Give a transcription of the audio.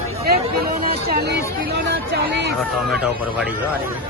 1 કિલોના 40, કિલોના 40. હવે ટોમેટો ઉપર વાળી છે.